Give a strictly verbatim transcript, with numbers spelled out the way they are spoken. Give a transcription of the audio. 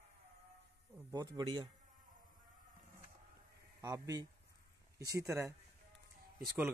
बहुत बढ़िया। आप भी इसी तरह इसको।